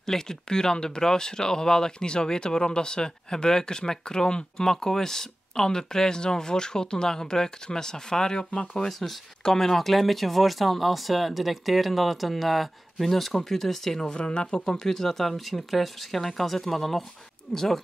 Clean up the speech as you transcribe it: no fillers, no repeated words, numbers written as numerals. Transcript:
Ligt het puur aan de browser, alhoewel dat ik niet zou weten waarom dat ze gebruikers met Chrome op macOS andere prijzen zouden voorschotelen dan gebruikers met Safari op macOS. Dus ik kan me nog een klein beetje voorstellen als ze detecteren dat het een Windows computer is tegenover een Apple computer, dat daar misschien een prijsverschil in kan zitten, maar dan nog zou ik